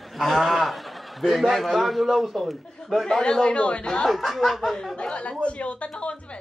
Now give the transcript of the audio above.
À, về ngay vào bao nhiêu lâu rồi? Đợi bao nhiêu lâu rồi? Đến buổi trưa về. Đấy gọi là chiều tân hôn chứ phải.